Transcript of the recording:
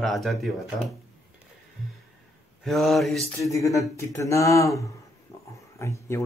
आज़ादी हुआ था। यार हिस्ट्री देखना कितना। ये।